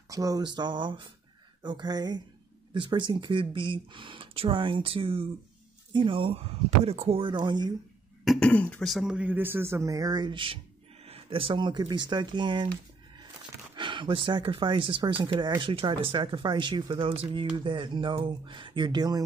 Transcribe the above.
Closed off, okay? This person could be trying to, you know, put a cord on you. For some of you, this is a marriage that someone could be stuck in. With sacrifice, this person could have actually tried to sacrifice you. For those of you that know you're dealing